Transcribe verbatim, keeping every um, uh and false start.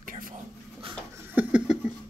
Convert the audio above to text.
Careful.